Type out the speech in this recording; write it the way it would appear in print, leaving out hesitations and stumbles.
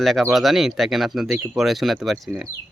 লেখাপড়া জানি, তাই কেন আপনাদেরকে পড়ে শোনাতে পারছি না।